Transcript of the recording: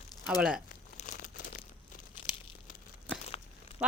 அவளை.